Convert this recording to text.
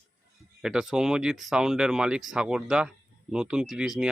এটা সৌম্যজিৎ সাউন্ডের মালিক সাগরদা নতুন 30 নিয়ে।